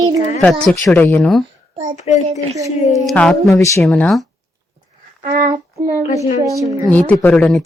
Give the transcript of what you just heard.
ప్రత్యక్షుడయ్యెను. ఆత్మ విషయమున నీతిపరుడని.